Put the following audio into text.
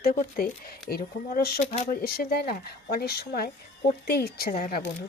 করতে এরকম অলস্য ভাব এসে যায় না, অনেক সময় করতেই ইচ্ছা যায় না বন্ধু।